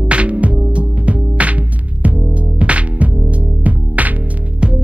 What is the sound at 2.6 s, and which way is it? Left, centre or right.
Music, right.